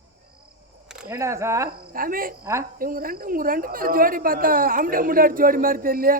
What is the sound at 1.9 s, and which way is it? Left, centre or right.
A woman's voice, right.